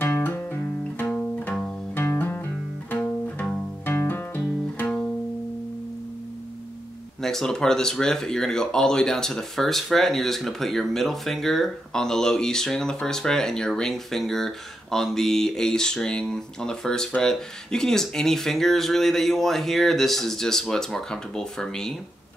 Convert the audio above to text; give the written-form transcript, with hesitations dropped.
Next little part of this riff, you're going to go all the way down to the first fret, and you're just going to put your middle finger on the low E string on the first fret and your ring finger on the A string on the first fret. You can use any fingers really that you want here. This is just what's more comfortable for me.